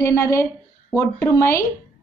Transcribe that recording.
என்னது? ஒற்றுமை.